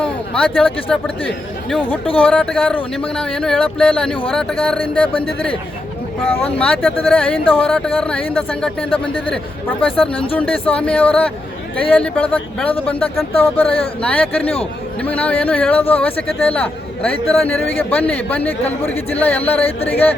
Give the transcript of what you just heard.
ಮಾತು ಹೇಳಕ್ಕೆ ಇಷ್ಟಪಡ್ತೀವಿ. ನೀವು ಹುಟ್ಟುಗ ಹೋರಾಟಗಾರರು, ನಿಮಗೆ ನಾವು ಏನು ಹೇಳಪ್ಲೇ ಇಲ್ಲ. ನೀವು ಹೋರಾಟಗಾರರಿಂದ ಬಂದಿದ್ರಿ. ಒಂದು ಮಾತು ಎತ್ತಿದ್ರೆ ಅಹಿಂದ ಹೋರಾಟಗಾರನ ಅಹಿಂದ ಸಂಘಟನೆಯಿಂದ ಬಂದಿದ್ರಿ. ಪ್ರೊಫೆಸರ್ ನಂಜುಂಡಿ ಸ್ವಾಮಿಯವರ ಕೈಯಲ್ಲಿ ಬೆಳೆದು ಬಂದಕ್ಕಂಥ ಒಬ್ಬರ ನಾಯಕರು ನೀವು. ನಿಮಗೆ ನಾವು ಏನು ಹೇಳೋದು ಅವಶ್ಯಕತೆ ಇಲ್ಲ. ರೈತರ ನೆರವಿಗೆ ಬನ್ನಿ ಬನ್ನಿ. ಕಲಬುರಗಿ ಜಿಲ್ಲಾ ಎಲ್ಲ ರೈತರಿಗೆ.